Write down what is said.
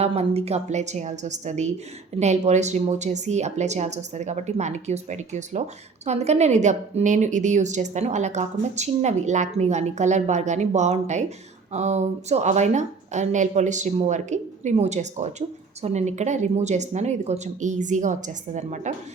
మందికి అప్లై చేయాల్సి వస్తుంది, nail polish remove చేసి అప్లై చేయాల్సి వస్తుంది కాబట్టి మానిక్యూర్స్, పెడిక్యూర్స్లో. సో అందుకని నేను ఇది యూజ్ చేస్తాను. అలా కాకుండా చిన్నవి లాక్మే కానీ కలర్ బార్ కానీ బాగుంటాయి. సో అవైనా నెయిల్ పాలిష్ రిమూవర్కి రిమూవ్ చేసుకోవచ్చు. సో నేను ఇక్కడ రిమూవ్ చేస్తున్నాను. ఇది కొంచెం ఈజీగా వచ్చేస్తుంది అనమాట.